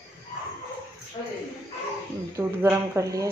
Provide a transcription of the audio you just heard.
दूध गर्म कर लिया।